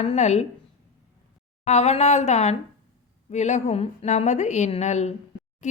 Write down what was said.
அண்ணல் அவனால்தான் விலகும் நமது இன்னல்.